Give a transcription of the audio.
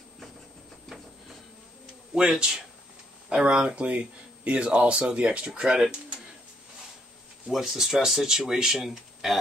Which, ironically, is also the extra credit. What's the stress situation?